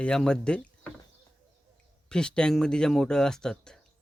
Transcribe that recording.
यामध्ये फिश टँकमध्ये ज्या मोटर असतात.